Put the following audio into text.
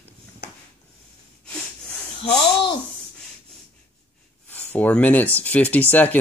Hold. 4 minutes, 50 seconds.